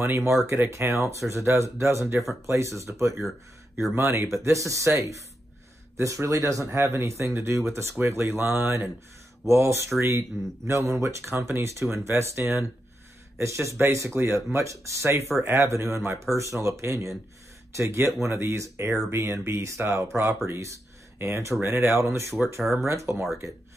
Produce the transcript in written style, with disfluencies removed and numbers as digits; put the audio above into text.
Money market accounts. There's a dozen different places to put your money, but this is safe. This really doesn't have anything to do with the squiggly line and Wall Street and knowing which companies to invest in. It's just basically a much safer avenue, in my personal opinion, to get one of these Airbnb style properties and to rent it out on the short-term rental market.